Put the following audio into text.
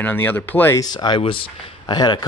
And on the other place, I had a